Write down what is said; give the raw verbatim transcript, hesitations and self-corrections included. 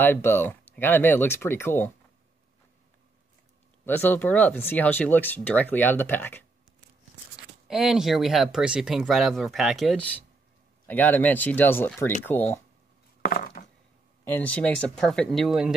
Bow. I gotta admit, it looks pretty cool. Let's open her up and see how she looks directly out of the pack. And here we have Percy Pink right out of her package. I gotta admit, she does look pretty cool. And she makes a perfect new